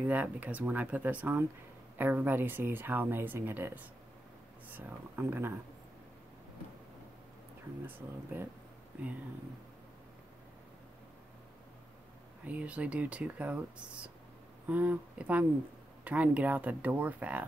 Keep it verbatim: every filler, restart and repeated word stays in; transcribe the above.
Do that because when I put this on, everybody sees how amazing it is. So I'm gonna turn this a little bit, and I usually do two coats. Well, if I'm trying to get out the door fast.